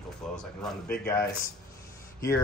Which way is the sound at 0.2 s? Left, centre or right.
Centre.